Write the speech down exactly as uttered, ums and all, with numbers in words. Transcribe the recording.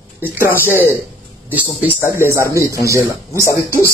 étrangères de son pays, c'est-à-dire les armées étrangères là. Vous savez tous.